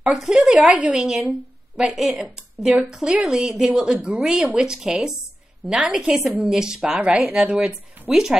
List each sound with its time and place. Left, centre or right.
0.1 s speech: centre
0.7 s a woman's voice: centre
8.1 s a woman's voice: centre